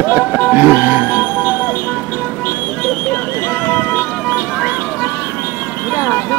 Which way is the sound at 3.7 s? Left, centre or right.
Left.